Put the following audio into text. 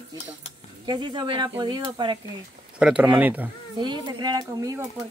Que si se hubiera podido para que... Fuera tu hermanito. Sí, se criara conmigo.